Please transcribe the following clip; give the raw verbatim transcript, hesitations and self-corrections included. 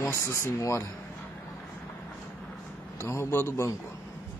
Nossa Senhora. Estão roubando o banco.